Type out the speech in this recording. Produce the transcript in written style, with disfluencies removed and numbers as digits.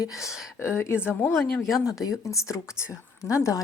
Із замовленням я надаю інструкцію. Надалі.